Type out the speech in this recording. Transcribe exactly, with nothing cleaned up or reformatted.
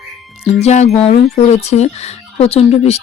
যা গরম পড়েছে, প্রচণ্ড বৃষ্টি।